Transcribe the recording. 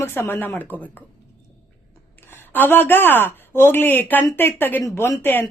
ಸಂಬಂಧ ಮಾಡ್ಕೋಬೇಕು. ಅವಾಗ ಹೋಗ್ಲಿ ಕಂತೆ ತಗಿನ್ ಬೊಂತೆ ಅಂತ.